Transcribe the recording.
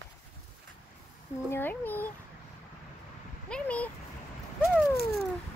Normie. Normie. Woo!